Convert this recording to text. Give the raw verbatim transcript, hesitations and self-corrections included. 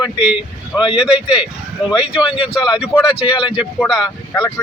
ఏదైతే వైద్యం అందించాలో అది కూడా చేయాలని చెప్పి కూడా కలెక్టర్.